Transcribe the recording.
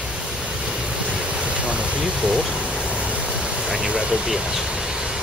Put on a Viewport and your Rebel BS.